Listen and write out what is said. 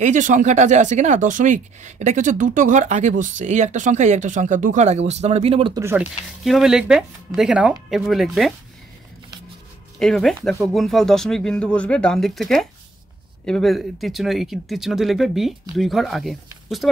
এই যে সংখ্যাটা যে আছে কিনা দশমিক, এটা কি হচ্ছে দুটো ঘর আগে বসছে, এই একটা সংখ্যা এই একটা সংখ্যা, দু ঘর আগে বসছে, তার মানে বি নম্বর উত্তর সঠিক। কীভাবে লিখবে দেখে নাও, এভাবে লিখবে, এইভাবে দেখো গুণফল দশমিক বিন্দু বসবে ডান দিক থেকে, এভাবে তীর চিহ্ন দিয়ে লিখবে বি দুই ঘর আগে, বুঝতে পারছো?